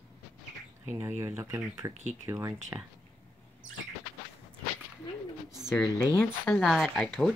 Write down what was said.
I know you're looking for Kiku, aren't you? Sir Lancelot. I told